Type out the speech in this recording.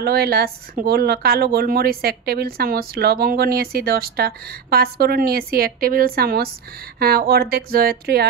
এলাচ, কালো গোলমরিচ 1 টেবিল চামচ, লবঙ্গ নিয়েছি 10টা, পাঁচফোড়ন নিয়েছি 1 টেবিল চামচ, অর্ধেক জয়ত্রী।